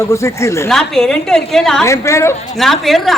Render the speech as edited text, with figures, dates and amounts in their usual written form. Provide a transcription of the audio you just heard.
సిక్కిలే. నా పేరేంటి ఎరికేనా? ఏం పేరు? నా పేరు.